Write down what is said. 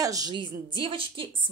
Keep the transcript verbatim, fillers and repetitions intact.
Жизнь девочки с